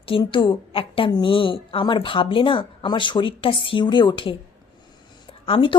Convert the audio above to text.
কিন্তু একটা মেয়ে, আমার ভাবলে না আমার শরীরটা শিউরে ওঠে। আমি তো।